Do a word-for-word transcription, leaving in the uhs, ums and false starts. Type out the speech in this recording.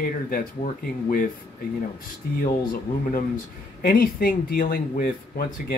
That's working with, you know, steels, aluminums, anything dealing with, once again,